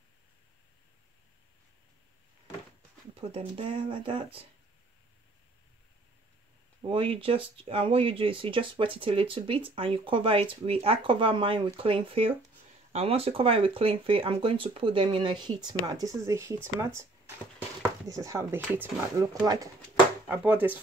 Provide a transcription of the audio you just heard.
Put them there like that. What you do is you just wet it a little bit and you cover it with, I cover mine with cling film. And once you cover it with cling film, I'm going to put them in a heat mat. This is a heat mat. This is how the heat mat look like. I bought this.